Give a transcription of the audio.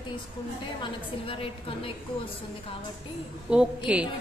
తీసుకుంటే మనకు silver rate కన్నా ఎక్కువ వస్తుంది కాబట్టి.